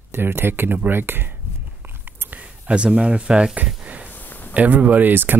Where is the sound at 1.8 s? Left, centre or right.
Right.